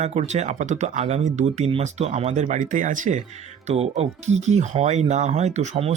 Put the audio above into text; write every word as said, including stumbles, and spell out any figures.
করছে। আপাতত আগামী দু তিন মাস তো আমাদের বাড়িতেই আছে, তো ও কী কী হয় না হয় তো সমস্ত।